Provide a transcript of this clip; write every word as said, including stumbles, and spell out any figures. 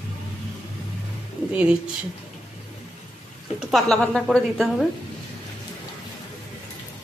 দিয়ে দিচ্ছি। একটু পাতলা পাতলা করে দিতে হবে।